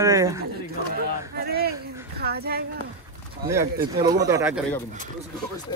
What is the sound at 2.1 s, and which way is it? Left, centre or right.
Speech, right.